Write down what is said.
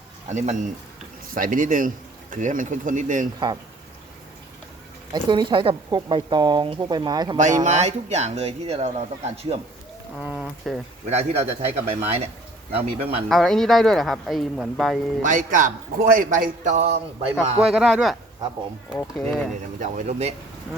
อันนี้มันใส่ไปนิดนึงคือให้มันข้นๆนิดนึง ครับ ไอ้เครื่องนี้ใช้กับพวกใบตอง พวกใบไม้ธรรมดา ใบไม้ทุกอย่างเลยที่เราต้องการเชื่อม อ๋อโอเค เวลาที่เราจะใช้กับใบไม้เนี่ย เรามีแป้งมัน เอาแล้วไอ้นี่ได้ด้วยเหรอครับ ไอ้เหมือนใบ ใบกาบกล้วยใบตองใบไม้ กับกล้วยก็ได้ด้วย ครับผม โอเค นี่มันจะออกมาเป็นรูปนี้